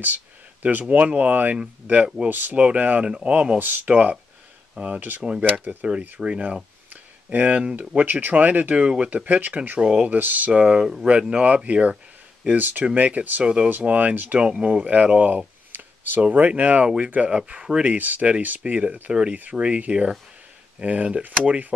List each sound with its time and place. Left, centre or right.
0.0 s speech: right
2.5 s speech: right
3.1 s speech: centre
3.5 s speech: right
5.9 s speech: right
10.1 s speech: right
10.6 s speech: centre
12.4 s speech: right
13.4 s speech: centre
13.7 s speech: right
14.4 s speech: right
16.8 s speech: centre
17.9 s speech: right